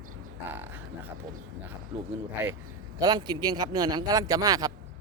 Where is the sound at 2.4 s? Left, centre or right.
Centre.